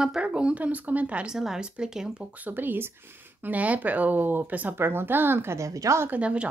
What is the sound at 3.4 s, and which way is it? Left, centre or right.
Speech, right.